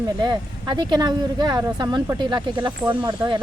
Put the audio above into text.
ಮೇಲೆ. ಅದಕ್ಕೆ ನಾವು ಇವ್ರಿಗೆ ಅವರು ಸಂಬಂಧಪಟ್ಟ ಇಲಾಖೆಗೆಲ್ಲ ಫೋನ್ ಮಾಡ್ದೋ ಎಲ್ಲ.